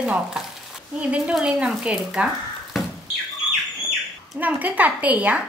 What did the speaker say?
നോക്കാം. ഇനി ഇതിന്റെ ഉള്ളിൽ നമുക്ക് എടുക്കാം. നമുക്ക് കട്ട് ചെയ്യാം.